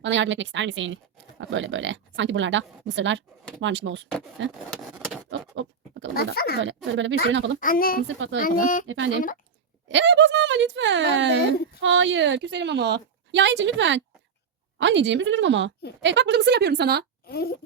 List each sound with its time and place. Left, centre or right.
0.0 s a woman's voice: right
4.9 s a sound: centre
5.3 s pig: right
6.1 s speech: left
6.9 s a woman's voice: right
7.6 s speech: left
8.0 s a woman's voice: right
8.4 s speech: left
9.9 s a woman's voice: right
17.2 s speech: left